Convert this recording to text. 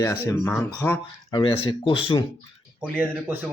আছে মাংস আৰু আছে কচু। কলিয়ে যদি কচু।